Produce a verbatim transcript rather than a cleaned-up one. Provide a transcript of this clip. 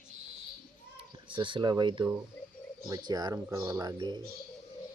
સસલાભાઈ તો વચ્ચે આરામ કરવા લાગે.